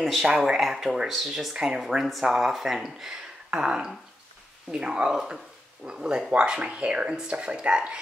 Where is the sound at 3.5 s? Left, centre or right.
Centre.